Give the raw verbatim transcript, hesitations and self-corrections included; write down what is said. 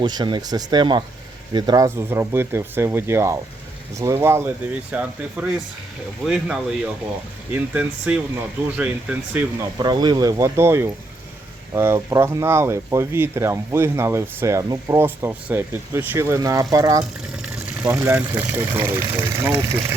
Запущених системах відразу зробити все в ідеал. Зливали, дивіться, антифриз, вигнали його інтенсивно, дуже інтенсивно пролили водою, е, прогнали повітрям, вигнали все, ну просто все. Підключили на апарат, погляньте, що твориться. Знову пішло.